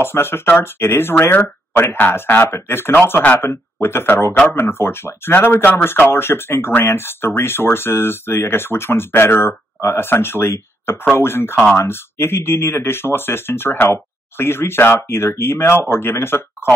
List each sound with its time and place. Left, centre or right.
0.0 s speech: left
3.3 s speech: left